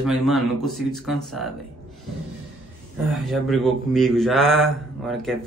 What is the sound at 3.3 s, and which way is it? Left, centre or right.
A man's voice, centre.